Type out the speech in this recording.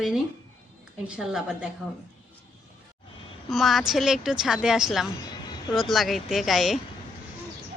ইনশাল্লাহ আবার দেখা হবে। মা ছেলে একটু ছাদে আসলাম রোদ লাগাইতে গায়ে।